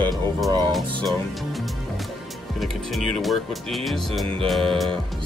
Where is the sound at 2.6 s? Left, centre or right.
Centre.